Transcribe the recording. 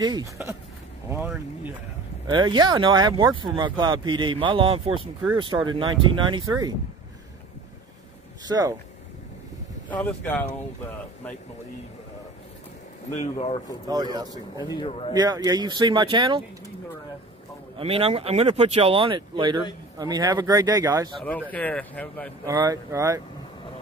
Longer than you have. Yeah, no, I haven't worked for McLeod PD. My law enforcement career started in 1993. So. Now, this guy owns a make-believe news article. Oh, yeah, I've seen And he harassed. Yeah, you've seen my channel? He harassed. I mean, I'm going to put y'all on it later. I mean, have a great day, guys. I don't care. Have a nice day. All right, all right.